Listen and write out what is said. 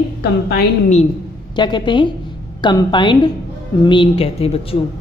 Combined mean. क्या कहते हैं? कंबाइंड मीन कहते हैं बच्चों।